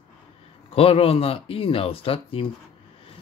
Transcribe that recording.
Korona i na ostatnim.